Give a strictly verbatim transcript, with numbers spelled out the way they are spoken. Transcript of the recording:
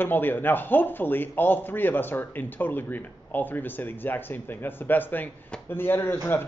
Them all together. Now, hopefully, all three of us are in total agreement. All three of us say the exact same thing. That's the best thing. Then the editor doesn't have to